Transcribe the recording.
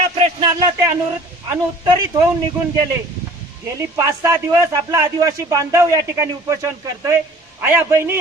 प्रश्नाला ते अनुत्तरित होऊन निघून गेले. गेली 5-6 दिवस आपला आदिवासी बांधव या ठिकाणी उपोषण करतोय. आया बहिणी.